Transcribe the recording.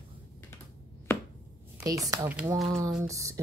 Ace of Wands.